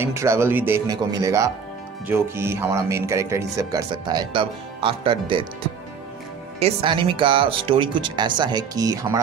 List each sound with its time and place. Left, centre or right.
0.0 s speech: centre
6.6 s speech: centre